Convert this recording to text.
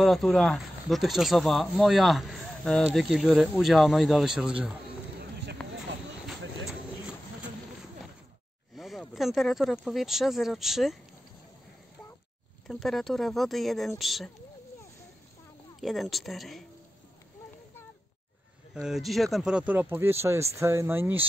Temperatura dotychczasowa moja, w jakiej biorę udział, no i dalej się rozgrzewam. Temperatura powietrza 0,3. Temperatura wody 1,3. 1,4. Dzisiaj temperatura powietrza jest najniższa.